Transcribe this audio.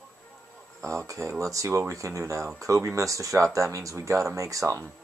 Okay, let's see what we can do now. Kobe missed a shot. That means we got to make something.